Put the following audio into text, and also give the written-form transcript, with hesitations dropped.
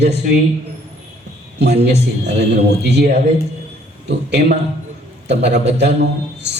તેજસ્વી માન્ય શ્રી નરેન્દ્ર મોદીજી આવે તો એમાં તમારા બધાનો.